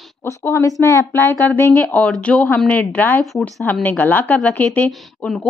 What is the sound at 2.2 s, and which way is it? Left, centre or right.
A woman's voice, centre.